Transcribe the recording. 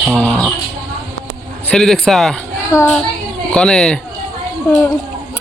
সেরি দেখছা? কনে?